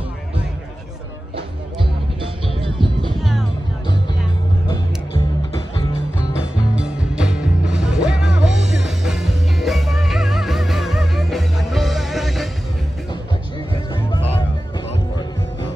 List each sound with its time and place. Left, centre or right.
2.6 s music: right
3.2 s music: centre
4.6 s music: centre
6.7 s music: centre